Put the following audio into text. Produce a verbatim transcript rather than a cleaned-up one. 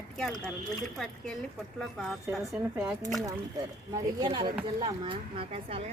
పట్టుకెళ్తారు, గుజ్జు పట్టుకెళ్ళి పుట్టలో చిన్న చిన్న ప్యాకింగ్ అమ్ముతారు. మరి విజయనగరం జిల్లా అమ్మా, మాకు అసలు.